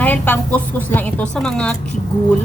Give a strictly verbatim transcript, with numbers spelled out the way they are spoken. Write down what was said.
Dahil pang kuskus lang ito sa mga kigul.